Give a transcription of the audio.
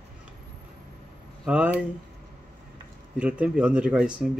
아이, 이럴 땐 며느리가 있으면.